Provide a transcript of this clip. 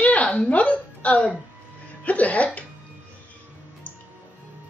Man, what the heck?